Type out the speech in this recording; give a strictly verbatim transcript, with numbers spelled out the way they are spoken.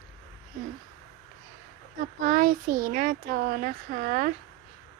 ต่อไปสีหน้าจอนะคะ